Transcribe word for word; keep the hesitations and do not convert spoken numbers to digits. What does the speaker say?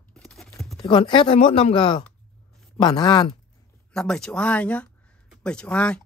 Thế còn S hai mốt năm G bản Hàn là bảy triệu hai nhá, bảy triệu hai.